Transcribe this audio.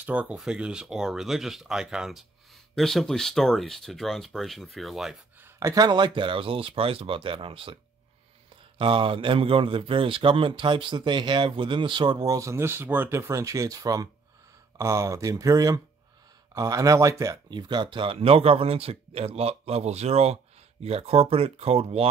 Historical figures or religious icons. They're simply stories to draw inspiration for your life. I kind of like that. I was a little surprised about that, honestly. And we go into the various government types that they have within the Swordworlds, and this is where it differentiates from the Imperium. And I like that. You've got no governance at level 0. You got corporate code 1.